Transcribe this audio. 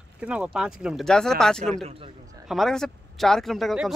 कितना होगा? 5 किलोमीटर, ज़्यादा से ज़्यादा 5 किलोमीटर। हमारे घर से 4 किलोमीटर का कम।